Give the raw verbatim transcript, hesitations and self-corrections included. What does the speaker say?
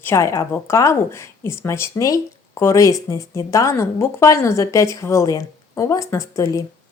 Чай або каву і смачний, корисний сніданок буквально за п'ять хвилин у вас на столі.